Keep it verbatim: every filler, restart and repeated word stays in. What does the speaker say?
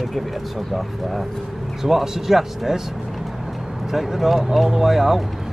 Give it a tug off there. So what I suggest is, take the nut all the way out.